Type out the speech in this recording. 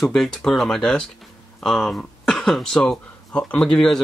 Too big to put it on my desk. So I'm gonna give you guys a